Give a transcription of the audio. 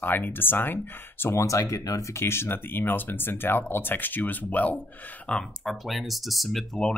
I need to sign. So once I get notification that the email has been sent out, I'll text you as well. Our plan is to submit the loan